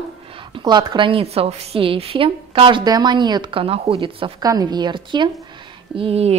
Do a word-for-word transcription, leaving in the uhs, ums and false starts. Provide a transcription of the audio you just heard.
Клад хранится в сейфе. Каждая монетка находится в конверте. И